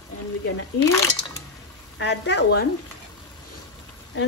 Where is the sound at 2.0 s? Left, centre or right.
Left.